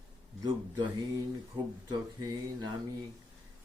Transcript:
দুগ্ধহীন ক্ষুব্ধ ক্ষীণ আমি।